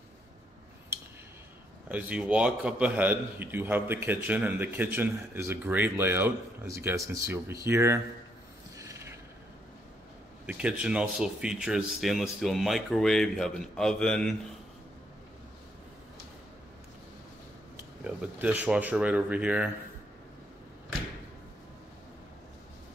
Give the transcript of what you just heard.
As you walk up ahead, you do have the kitchen, and the kitchen is a great layout, as you guys can see over here. The kitchen also features stainless steel microwave. You have an oven. You have a dishwasher right over here.